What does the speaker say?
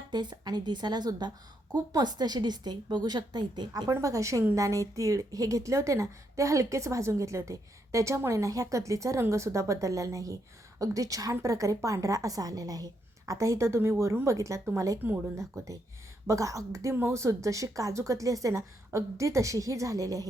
लागतेच आणि दिसायलासुद्धा खूप मस्त अशी दिसते. बघू शकता इथे आपण बघा शेंगदाणे, तीळ हे घेतले होते ना, ते हलकेच भाजून घेतले होते, त्याच्यामुळे ना ह्या कतलीचा रंगसुद्धा बदललेला नाही, अगदी छान प्रकारे पांढरा असा आलेला आहे. आता इथं तुम्ही वरून बघितलात, तुम्हाला एक मोडून दाखवते. बघा अगदी मऊसूत जशी काजू कतली असते ना, अगदी तशी ही झालेली आहे.